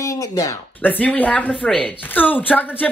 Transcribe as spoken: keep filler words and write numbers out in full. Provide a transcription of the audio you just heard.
Now. Let's see what we have in the fridge. Ooh, chocolate chip.